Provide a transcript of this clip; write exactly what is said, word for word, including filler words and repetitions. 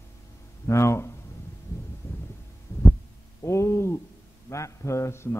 Now, all that person